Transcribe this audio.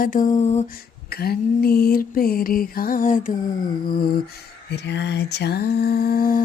கண்ணீர் பெருகாதோ ராஜா.